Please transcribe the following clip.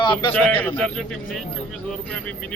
अभ्यास का केला नाही? HRच्या टीमनी 24,000 रुपये आम्ही.